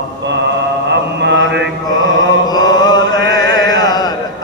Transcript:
আমার কবরে আর।